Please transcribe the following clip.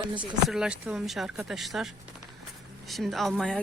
Kısırlaştırılmış arkadaşlar. Şimdi almaya.